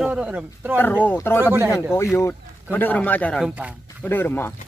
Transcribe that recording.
Terro, terro, terro ka binèng ko', iyâ. Padâ remma acara. Gampang. Padâ remma.